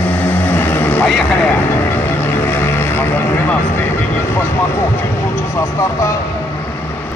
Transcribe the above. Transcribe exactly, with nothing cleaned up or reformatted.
Поехали! Номер двенадцатый Денис Башмаков чуть лучше со старта.